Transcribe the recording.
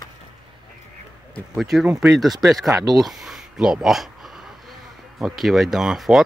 Depois tira um print dos pescadores Lobó. Aqui vai dar uma foto.